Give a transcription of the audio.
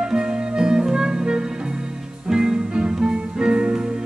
(no speech)